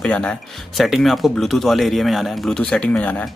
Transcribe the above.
पे जाना है। सेटिंग में आपको ब्लूटूथ वाले एरिया में जाना है, ब्लूटूथ सेटिंग में जाना है।